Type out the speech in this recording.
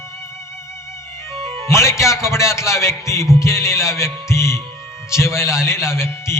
मळक्या कपड्यातला व्यक्ती, भुकेलेला व्यक्ती, जेवायला आलेला व्यक्ती.